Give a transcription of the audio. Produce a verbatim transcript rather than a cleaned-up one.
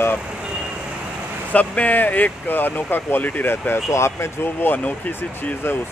सब में एक अनोखा क्वालिटी रहता है। सो आप में जो वो अनोखी सी चीज़ है।